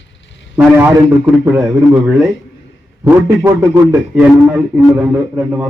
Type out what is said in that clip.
நான் யார் என்று குறிப்பிட விரும்பவில்லை. போட்டி போட்டுக்கொண்டு, ஏனென்றால் இன்னும் ரெண்டு.